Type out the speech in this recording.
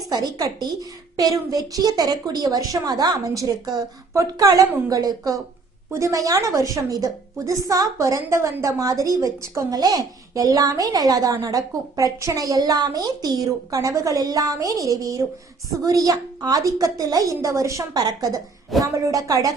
சரி கட்டி பெரும் வெற்றியை தரக்கூடிய வருஷமா தான் அமைஞ்சிருக்கு. பொற்காலம் உங்களுக்கு புதுமையான வருஷம் இது. புதுசா பிறந்து வந்த மாதிரி வச்சுக்கோங்களேன். எல்லாமே நல்லாதான் நடக்கும். பிரச்சனை எல்லாமே தீரும். கனவுகள் எல்லாமே நிறைவேறும். சூரிய ஆதிக்கத்துல இந்த வருஷம் பறக்குது. நம்மளோட கடக.